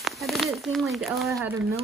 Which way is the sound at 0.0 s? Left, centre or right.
Centre.